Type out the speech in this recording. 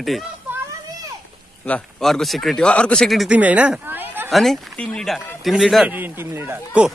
ल अर्को सेक्रेटरी, अर्को सेक्रेटरी तिमी होइन? अनि team leader. Team leader? Team leader. को?